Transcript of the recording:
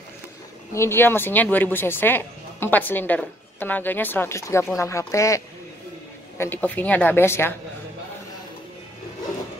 Ini dia mesinnya 2000 cc, 4 silinder. Tenaganya 136 HP. Dan tipe V ini ada ABS ya.